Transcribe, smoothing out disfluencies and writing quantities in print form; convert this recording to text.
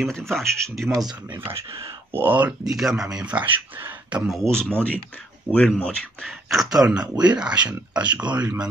ما تنفعش عشان دي مصدر ما ينفعش، و are دي جمع ما ينفعش. طب ما was ماضي، were ماضي، اخترنا were عشان أشجار المانجا.